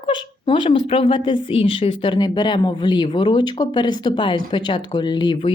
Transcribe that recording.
Можемо спробувати з іншої сторони. Беремо в ліву ручку, переступаємо спочатку лівою.